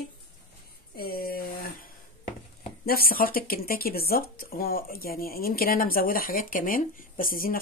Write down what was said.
نفس خلطة كنتاكي بالظبط، يعني يمكن أنا مزودة حاجات كمان، بس دي.